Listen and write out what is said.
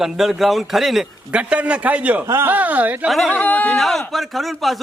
Underground ખરી ને ગટર નખાઈ દો. હા, એટલે અને એના ઉપર ખરું ને પાછું.